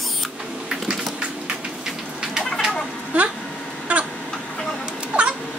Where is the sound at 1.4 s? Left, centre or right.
Centre.